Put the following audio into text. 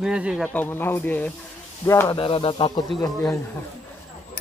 Ini sih nggak tahu menahu dia ya. Dia rada-rada takut juga dia.